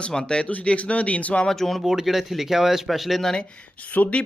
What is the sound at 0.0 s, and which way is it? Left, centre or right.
Speech, left.